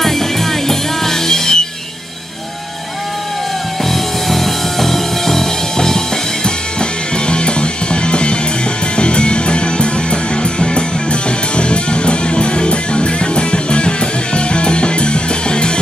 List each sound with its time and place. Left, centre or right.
0.0 s music: centre
3.9 s music: centre; by 15.7 s left